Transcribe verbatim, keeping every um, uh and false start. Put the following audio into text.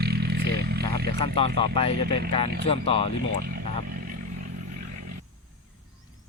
โอเคนะครับ เดี๋ยวขั้นตอนต่อไปจะเป็นการเชื่อมต่อรีโมทนะครับ